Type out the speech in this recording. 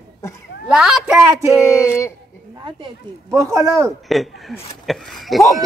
La tête. La tête. Bokolo.